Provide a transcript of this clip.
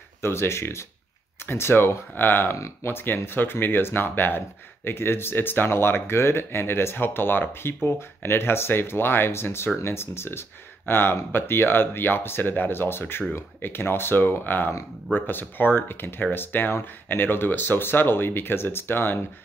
those issues. And so, once again, social media is not bad. It's done a lot of good, and it has helped a lot of people, and it has saved lives in certain instances. But the opposite of that is also true. It can also rip us apart. It can tear us down, and it'll do it so subtly because it's done.